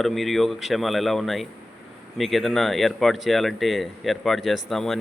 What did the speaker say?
మీరు యోగక్షేమాలు ఎలా ఉన్నాయి, మీకు ఏదన్నా ఏర్పాటు చేయాలంటే ఏర్పాటు చేస్తాము అని.